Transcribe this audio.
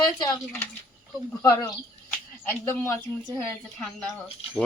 হয়েছে আপনার? খুব গরম, একদম মচমচে হয়েছে, ঠান্ডা হোক।